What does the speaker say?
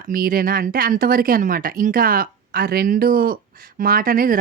మీరేనా?" అంటే అంతవరకే అనమాట. ఇంకా ఆ 2 మాట అనేది.